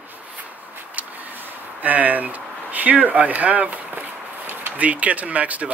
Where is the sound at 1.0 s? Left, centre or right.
Right.